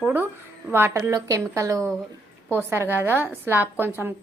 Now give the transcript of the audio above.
వాటర్లో కెమికల్ పోస్తారు కదా, స్లాబ్ కొంచెం.